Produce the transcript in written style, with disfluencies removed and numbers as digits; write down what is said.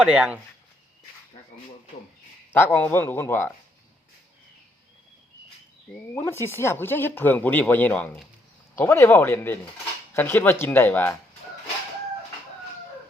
แดง ตักออกมาเบิ่งดูคุณพ่อ โอ้ยมันสิแซ่บคือจังเฮ็ดเพิงผู้นี้พ่อใหญ่น้องนี่ผมบ่ได้เว้าเล่นเด้นี่คันคิดว่ากินได้ว่า